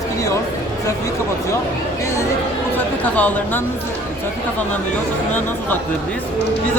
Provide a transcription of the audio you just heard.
Etkiliyor, trafiği kapatıyor. Biz dedik bu trafik kazalarından ve yol taşımından nasıl uzak durabiliriz? Biz de